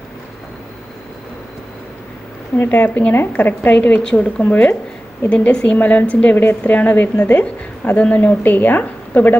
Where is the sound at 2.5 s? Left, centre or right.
Left.